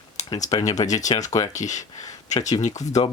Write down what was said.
Więc pewnie będzie ciężko jakichś przeciwników.